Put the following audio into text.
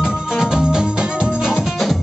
(no speech)